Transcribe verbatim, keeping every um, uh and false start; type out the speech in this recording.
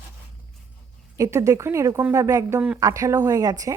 এ তো দেখুন, এরকমভাবে একদম আঠালো হয়ে গেছে।